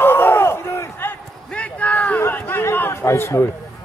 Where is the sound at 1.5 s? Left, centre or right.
Centre; by 3.4 s left.